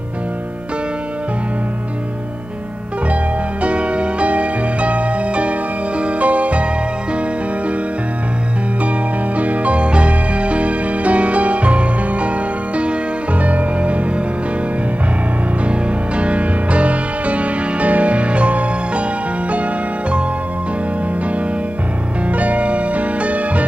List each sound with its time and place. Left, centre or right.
3.6 s music: right
9.4 s music: right
13.4 s music: right
15.6 s music: right
22.3 s music: right